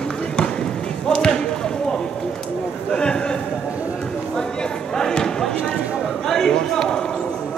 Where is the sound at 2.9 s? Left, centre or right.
Left.